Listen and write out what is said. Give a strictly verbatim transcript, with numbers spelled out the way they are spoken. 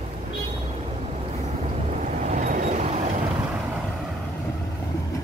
(no speech)